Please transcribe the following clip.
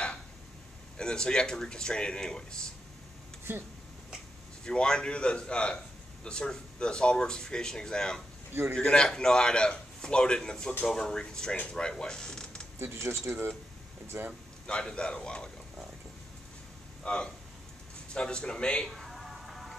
And then so you have to reconstrain it anyways. So if you want to do the SolidWorks certification exam, you're going to have to know how to float it and then flip it over and reconstrain it the right way. Did you just do the exam? No, I did that a while ago. Oh, okay. So I'm just going to mate.